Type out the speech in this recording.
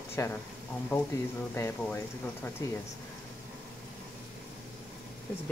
Cheddar on both these little bad boys, these little tortillas. It's